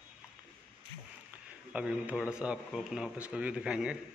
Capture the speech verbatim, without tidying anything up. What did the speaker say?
अभी हम थोड़ा सा आपको अपना ऑफिस का व्यू दिखाएंगे।